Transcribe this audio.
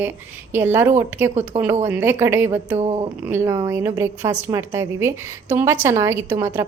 ಎಲ್ಲರೂ ಒಟ್ಟಿಗೆ ಕೂತ್ಕೊಂಡು ಒಂದೇ ಕಡೆ ಇವತ್ತು ಏನು ಬ್ರೇಕ್ಫಾಸ್ಟ್ ಮಾಡ್ತಾಯಿದ್ದೀವಿ. ತುಂಬ ಚೆನ್ನಾಗಿತ್ತು ಮಾತ್ರ.